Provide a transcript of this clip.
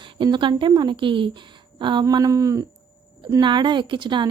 ఎందుకంటే మనకి మనం నాడ ఎక్కించడానికి.